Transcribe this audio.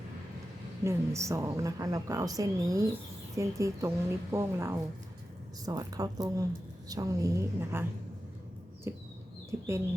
1 2นะคะ เราก็เอาเส้นนี้เส้นที่ตรงนิ้วโป้งเรา สอดเข้าตรงช่องนี้นะคะ ที่เป็น